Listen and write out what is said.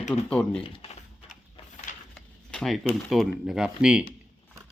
ต้นๆนี่ ให้ต้นๆนะครับนี่